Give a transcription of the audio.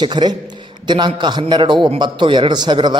ವೀಕ್ಷಕರೇ, ದಿನಾಂಕ 12/9/2000.